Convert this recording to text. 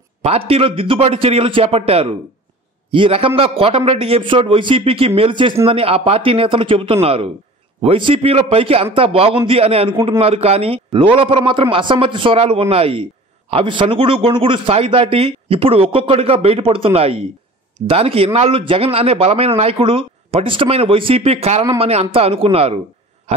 పార్టీలో దిద్దుబాటు చర్యలు చేపట్టారు. ఈ రకంగా కోటంరెడ్డి ఎపిసోడ్ వైసీపీకి మేలు చేసిందని ఆ పార్టీ నేతలు చెబుతున్నారు. వైసీపీలో పైకి అంతా బాగుంది అని అనుకుంటున్నారు, కానీ లోపల మాత్రం అసమ్మతి స్వరాలు ఉన్నాయి. అవి సనుగుడు గొణుగుడు స్థాయి దాటి ఇప్పుడు ఒక్కొక్కడిగా బయటపడుతున్నాయి. దానికి ఇన్నాళ్లు జగన్ అనే బలమైన నాయకుడు, పటిష్టమైన వైసీపీ కారణం అని అంతా అనుకున్నారు.